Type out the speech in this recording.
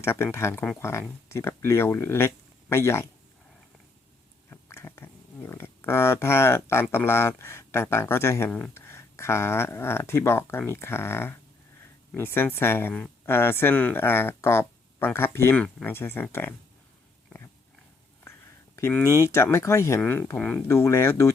จะเป็นฐานคมขวานที่แบบเรียวเล็กไม่ใหญ่ ครับขาเรียวเล็กก็ถ้าตามตำราต่างๆก็จะเห็นขาที่บอกก็มีขา มีเส้นแซมเส้นกรอบบังคับพิมพ์ไม่ใช่เส้นแซม นะครับ พิมพ์นี้จะไม่ค่อยเห็นผมดูแล้วดู